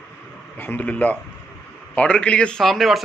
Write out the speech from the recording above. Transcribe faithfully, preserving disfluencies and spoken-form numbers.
अल्हम्दुलिल्लाह। ऑर्डर के लिए सामने व्हाट्सएप।